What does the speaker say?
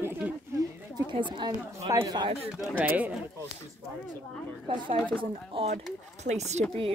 Because I'm 5'5". Right? 5'5" is an odd place to be.